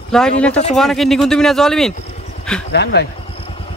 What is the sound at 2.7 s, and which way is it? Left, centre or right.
Speech, left.